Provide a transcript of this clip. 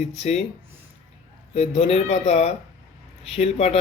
দিচ্ছি। এই ধনের পাতা শিলপাটা।